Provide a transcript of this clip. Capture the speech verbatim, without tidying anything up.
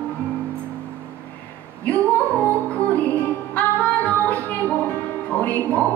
ゆっくりあの日を取り戻。